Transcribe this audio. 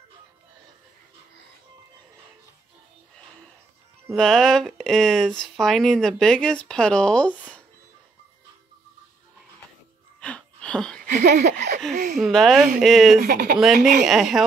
Love is finding the biggest puddles. Love is lending a helping.